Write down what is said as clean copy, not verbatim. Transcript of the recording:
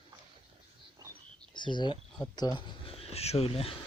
Size hatta şöyle.